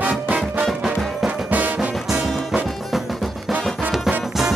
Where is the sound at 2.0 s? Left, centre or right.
Centre.